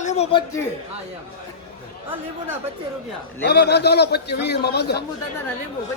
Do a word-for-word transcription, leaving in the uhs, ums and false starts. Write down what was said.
લીંબુ પચીસ. હા, એમ. આ લીંબુના પચીસ રૂપિયા. હવે બાંધો, હાલો, પચીસ વીસ માં બાંધો. શંભુ દાદાના લીંબુ.